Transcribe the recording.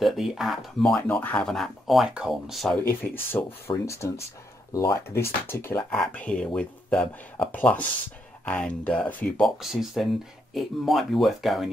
that the app might not have an app icon. So if it's sort of, for instance, like this particular app here with a plus and a few boxes, then it might be worth going